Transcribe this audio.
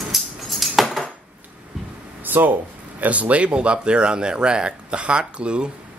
So, as labeled up there on that rack, the hot glue